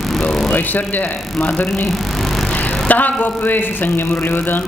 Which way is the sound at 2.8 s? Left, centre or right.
Left.